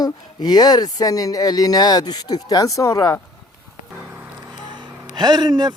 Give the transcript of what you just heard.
Yer senin eline düştükten sonra. Her nefes.